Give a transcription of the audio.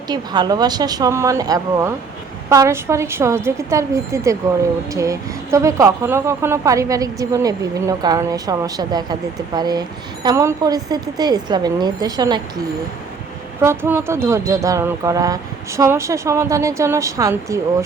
একটি ভালোবাসা, সম্মান এবং পারস্পরিক সহযোগিতার ভিত্তিতে গড়ে ওঠে। তবে কখনো কখনো পারিবারিক জীবনে বিভিন্ন কারণে সমস্যা দেখা দিতে পারে। এমন পরিস্থিতিতে ইসলামের নির্দেশনা কী? প্রথমত, ধৈর্য ধারণ করা। সমস্যা সমাধানের জন্য শান্তি ও